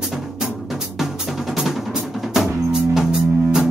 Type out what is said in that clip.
(no speech)